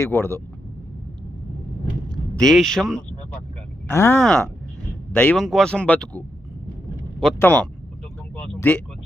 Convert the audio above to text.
చేయకూడదు. దేశం దైవం కోసం బతుకు ఉత్తమం.